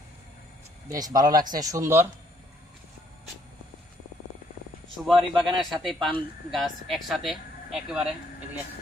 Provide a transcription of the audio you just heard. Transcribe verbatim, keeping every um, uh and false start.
বেশ ভালো লাগছে, সুন্দর। সুপারি বাগানের সাথে পান গাছ একসাথে একেবারে এদিকে।